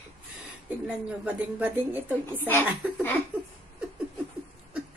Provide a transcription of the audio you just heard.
Tignan nyo, bading-bading itong isa.